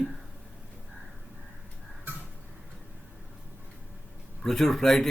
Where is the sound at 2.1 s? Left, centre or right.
Right.